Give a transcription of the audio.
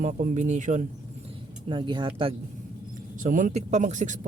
Mga combination na gihatag. So muntik pa mag 6.